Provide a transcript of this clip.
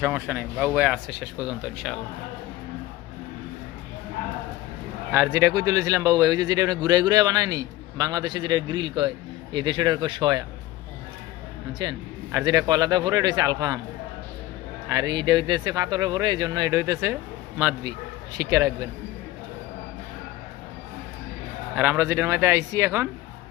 সমস্যা নেই, বাবু ভাই আছে শেষ পর্যন্ত ইনশাআল্লাহ। আর যেটা কই তুলেছিলাম বাবু ভাই, ওই যে যেটা ঘুরে ঘুরে বানায়নি বাংলাদেশে, যেটা গ্রিল কয়, এই দেশে ওটার কয় সয়া, বুঝছেন? আর যেটা কলাদা ভরে এটা হচ্ছে আলফাহাম, আর এইটা হইতেছে পাথরের ভরে, এই জন্য এটা হইতেছে মাদবি, শিক্ষা রাখবেন। আর আমরা যেটার মধ্যে আইছি এখন।